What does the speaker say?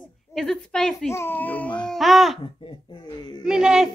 Is it spicy? No, ma. Ah, mina I.